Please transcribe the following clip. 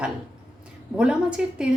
ভোলা মাছের তেল।